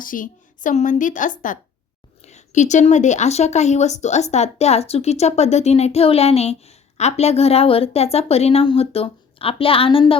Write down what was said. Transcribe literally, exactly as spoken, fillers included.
संबंधित असतात. किचनमध्ये अशा काही वस्तू असतात, त्या चुकीच्या पद्धतीने ठेवल्याने आपल्या घरावर त्याचा परिणाम होतो, आपल्या आनंदावर.